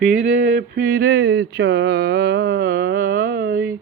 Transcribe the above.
ফিরে ফিরে চাই।